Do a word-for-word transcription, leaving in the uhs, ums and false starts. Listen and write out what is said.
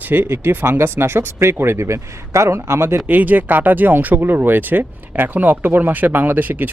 একটি ফাঙ্গাসনাশক স্প্রে করে দিবেন, কারণ আমাদের এই যে কাটা যে অংশগুলো রয়েছে, এখনও অক্টোবর মাসে বাংলাদেশে কিছু।